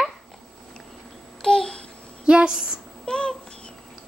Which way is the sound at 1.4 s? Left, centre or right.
Centre.